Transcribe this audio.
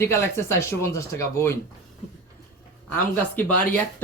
লাগছে 450 টাকা বই। আম গাছ কি বাড়ি একটা?